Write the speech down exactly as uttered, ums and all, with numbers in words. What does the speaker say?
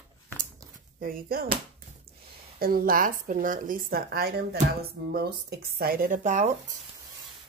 There you go. And last but not least, the item that I was most excited about.